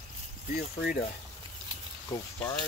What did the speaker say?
Feel free to go far.